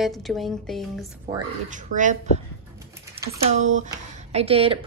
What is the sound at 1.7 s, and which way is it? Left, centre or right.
Speech, right.